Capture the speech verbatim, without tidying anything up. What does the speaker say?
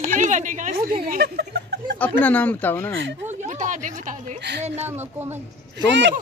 ये बनेगा। अपना नाम बताओ ना मैम। बता दे बता दे। मेरा नाम कोमल। कोमल।